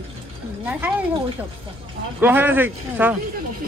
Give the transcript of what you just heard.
난 하얀색 옷이 없어. 그럼 하얀색 사.